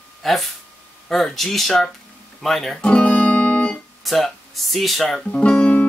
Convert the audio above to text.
F or G sharp minor to C sharp.